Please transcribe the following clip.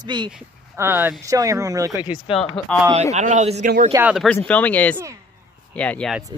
Be showing everyone really quick who's film. I don't know how this is gonna work out. The person filming is, yeah, it's.